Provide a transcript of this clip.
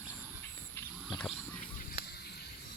นะครับ